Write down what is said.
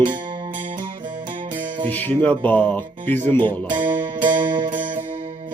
İşine bak bizim oğlan.